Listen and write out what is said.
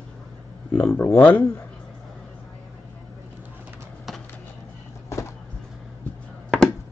Number 1.